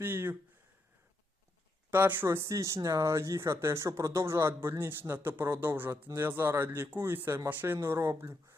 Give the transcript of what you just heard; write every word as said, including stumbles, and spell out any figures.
першого січня їхати, якщо продовжувати больничне, то продовжувати. Я зараз лікуюся і машину роблю.